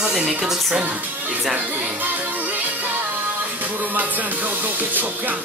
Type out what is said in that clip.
How they make it look trendy. Exactly.